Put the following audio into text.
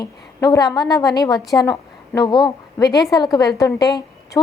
నువ్వు రమ్మన్నావని వచ్చాను. నువ్వు విదేశాలకు వెళ్తుంటే.